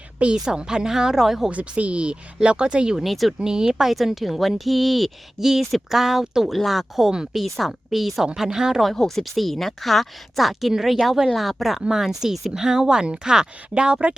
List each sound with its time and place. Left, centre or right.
0.3 s speech: centre
1.5 s speech: right
3.0 s speech: centre
3.4 s speech: centre
8.4 s speech: centre
9.0 s speech: centre; by 14.2 s right